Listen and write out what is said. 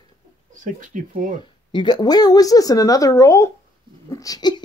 64. You got, where was this? In another role? Jeez.